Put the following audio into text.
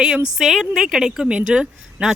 சேர்ந்தே கிடைக்கும் என்று நான்.